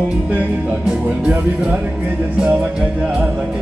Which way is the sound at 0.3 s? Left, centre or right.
Right.